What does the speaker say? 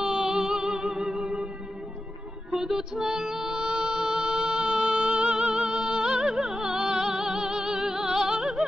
Hudutlara.